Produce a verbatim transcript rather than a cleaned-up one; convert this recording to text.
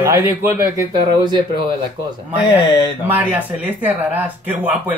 Ay, disculpe que este Raúl siempre jode las cosas. María, Eh, no. María Celeste Arrarás, qué guapo el